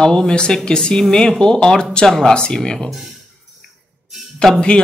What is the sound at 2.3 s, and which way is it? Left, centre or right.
Speech, left.